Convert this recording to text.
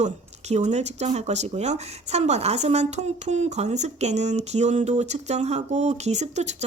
기온을 측정할 것이고요. 3번 아스만 통풍 건습계는 기온도 측정하고 기습도